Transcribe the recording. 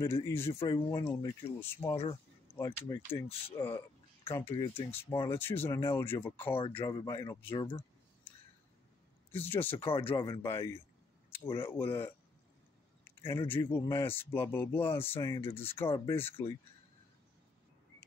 Made it easy for everyone. It'll make you a little smarter. I like to make things, complicated things smart. Let's use an analogy of a car driving by an observer. This is just a car driving by you with a energy equal mass, blah, blah, blah, saying that this car basically